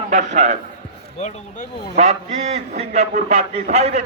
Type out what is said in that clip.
সাহেব বাকি সিঙ্গাপুর বাকি সাইডে।